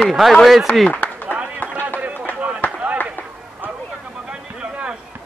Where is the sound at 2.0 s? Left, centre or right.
Right.